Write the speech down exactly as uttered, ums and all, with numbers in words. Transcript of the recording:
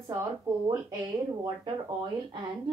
Are coal, air, water, oil and